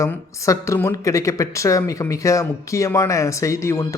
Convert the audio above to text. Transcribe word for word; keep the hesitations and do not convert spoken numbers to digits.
சற்று முன் கிடைக்கப்பெற்ற மிக மிக முக்கியமான செய்தி ஒன்று.